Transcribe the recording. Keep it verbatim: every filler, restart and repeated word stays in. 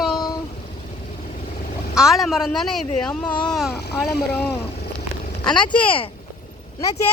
ஆலமரம் தானே இது? ஆமாம், ஆலமரம். அண்ணாச்சி, அண்ணாச்சி.